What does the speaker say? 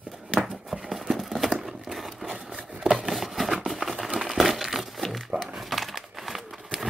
Opa.